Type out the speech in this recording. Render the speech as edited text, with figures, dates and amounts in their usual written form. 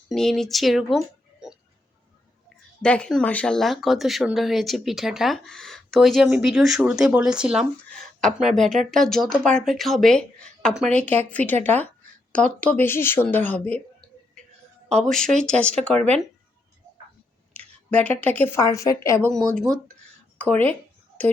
নিয়ে নিচ্ছি এরকম। দেখেন মাশাআল্লাহ কত সুন্দর হয়েছে পিঠাটা। তো ওই যে আমি ভিডিওর শুরুতে বলেছিলাম, আপনার ব্যাটারটা যত পারফেক্ট হবে আপনার এই কেক পিঠাটা তত বেশি সুন্দর হবে। অবশ্যই চেষ্টা করবেন ব্যাটারটাকে পারফেক্ট এবং মজবুত করে।